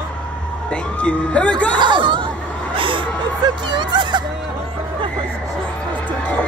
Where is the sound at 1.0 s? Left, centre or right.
Left.